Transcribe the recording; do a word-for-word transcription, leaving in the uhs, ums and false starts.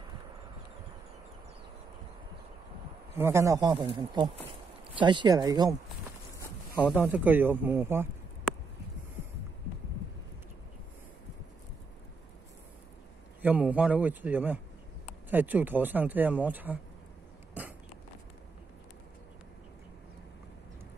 有没有看到花粉很多？摘下来以后，跑到这个有母花，有母花的位置有没有？在柱头上这样摩擦。